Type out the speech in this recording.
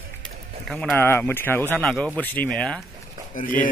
नोंथांमोना मिथिखागौ जानो हागौ बोरसि दैमाया।